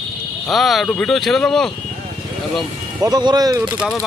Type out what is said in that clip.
হ্যাঁ, একটু ভিডিও ছেড়ে দেবো একদম। কত করে একটু দাদা?